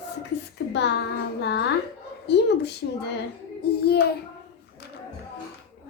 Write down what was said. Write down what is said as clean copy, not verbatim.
Sıkı sıkı bağla. İyi mi bu şimdi? İyi.